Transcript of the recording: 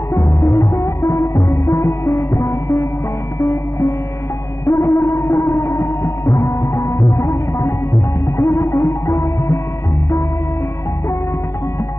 (no speech)